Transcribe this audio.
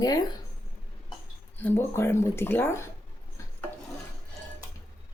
நம்ம குழம்பு ஊற்றிக்கலாம்.